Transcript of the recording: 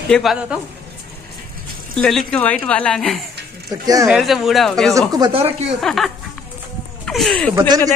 एक बात बताऊं, ललित के व्हाइट बाल आ गए। तो क्या मेरे से बूढ़ा हो गया। सबको बता रहा क्यों? तो बता।